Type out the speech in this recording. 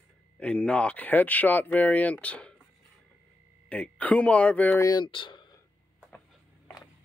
A Knock Headshot variant, a Kumar variant,